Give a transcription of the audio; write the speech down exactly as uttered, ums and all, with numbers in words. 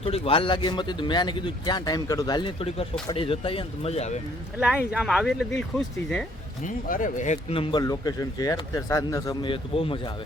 થોડીક વાર લાગી એમ હતી તો મેં આને કીધું ક્યાં ટાઈમ કાઢો, હાલની થોડીક વાર ચોપાટી જતા આવીએ ને તો મજા આવે. એટલે અહીં આમ આવે એટલે દિલ ખુશ થઈ જાય. હમ અરે એક નંબર લોકેશન છે યાર, અત્યારે સાંજના સમયે તો બહુ મજા આવે.